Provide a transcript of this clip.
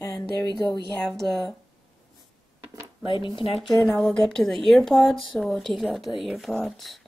And there we go, we have the lightning connector. Now we'll get to the earpods. So we'll take out the earpods.